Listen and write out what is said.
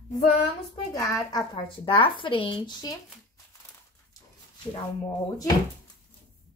Vamos pegar a parte da frente, tirar o molde.